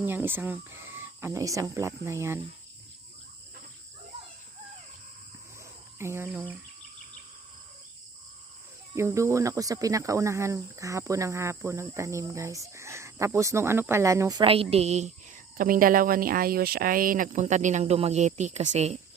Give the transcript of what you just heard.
Yung isang plot na yan. Ayun, oh. Yung doon ako sa pinakaunahan kahapon ng hapon nagtanim, guys. Tapos nung ano pala, nung Friday, kaming dalawa ni Ayush ay nagpunta din ng Dumaguete kasi.